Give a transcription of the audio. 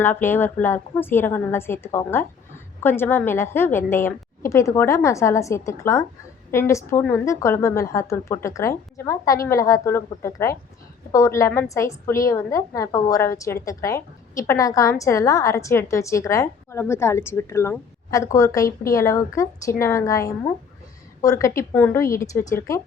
நல்லா ஃப்ளேவர்ஃபுல்லாக இருக்கும். சீரகம் நல்லா சேர்த்துக்கோங்க. கொஞ்சமாக மிளகு, வெந்தயம். இப்போ இது கூட மசாலா சேர்த்துக்கலாம். 2 ஸ்பூன் வந்து குழம்பு மிளகாத்தூள் போட்டுக்கிறேன். கொஞ்சமாக தனி மிளகாத்தூளும் போட்டுக்கிறேன். இப்போ ஒரு லெமன் சைஸ் புளியை வந்து நான் இப்போ ஊற வச்சு எடுத்துக்கிறேன். இப்போ நான் காமிச்சதெல்லாம் அரைச்சி எடுத்து வச்சுக்கிறேன். குழம்பு தாளித்து விட்டுறலாம். அதுக்கு ஒரு கைப்பிடி அளவுக்கு சின்ன வெங்காயமும் ஒரு கட்டி பூண்டும் இடித்து வச்சுருக்கேன்.